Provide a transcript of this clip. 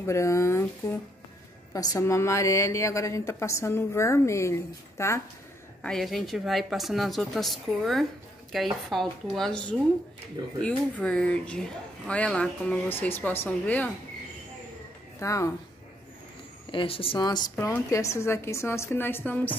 Branco, passamos amarelo e agora a gente tá passando o vermelho, tá? Aí a gente vai passando as outras cores, que aí falta o azul e o verde. Olha lá como vocês possam ver, ó. Tá, ó. Essas são as prontas e essas aqui são as que nós estamos.